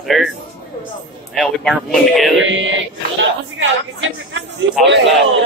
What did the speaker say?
There. Now we burnt one together. Talked about.